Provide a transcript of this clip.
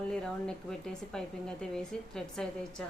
Only round neck పెట్టేసి piping అయితే వేసి థ్రెడ్స్ అయితే ఇచ్చాను.